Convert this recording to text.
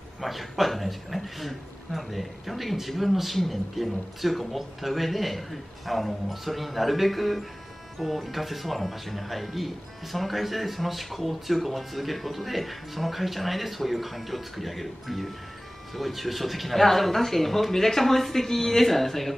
まあ100%じゃないですけどね。なんで基本的に自分の信念っていうのを強く持った上で、それになるべくこう活かせそうな場所に入り、その会社でその思考を強く持ち続けることで、その会社内でそういう環境を作り上げるっていう、すごい抽象的な。いや、でも確かにめちゃくちゃ本質的ですよね、それが。